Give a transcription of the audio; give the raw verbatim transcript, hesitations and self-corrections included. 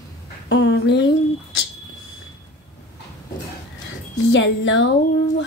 Orange, yellow.